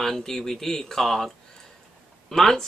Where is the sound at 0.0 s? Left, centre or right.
Centre.